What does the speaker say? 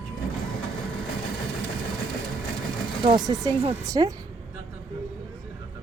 Processing হচ্ছে।